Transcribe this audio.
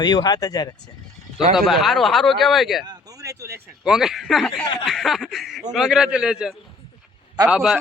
View 7000 જ છે. તો ભાઈ સારું સારું કહેવાય કે. કોંગ્રેચ્યુલેશન. કોંગ્રેચ્યુલેશન. હા ભાઈ.